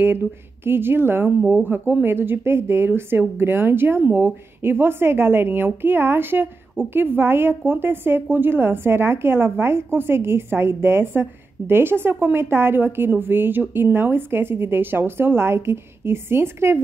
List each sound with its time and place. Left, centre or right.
0.7 s a woman's voice: right